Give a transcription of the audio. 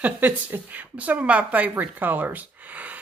It's some of my favorite colors.